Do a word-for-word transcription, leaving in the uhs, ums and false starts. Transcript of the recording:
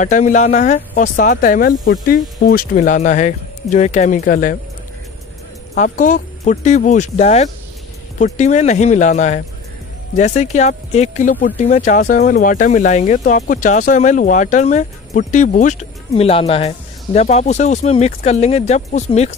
Water मिलाना है और सात M L putty boost मिलाना है, जो एक केमिकल है। आपको putty boost direct putty में नहीं मिलाना है। जैसे कि आप एक किलो पुट्टी में चार सौ M L water मिलाएंगे तो आपको चार सौ M L water में पुट्टी बूस्ट मिलाना है। जब आप उसे उसमें मिक्स कर लेंगे, जब उस मिक्स।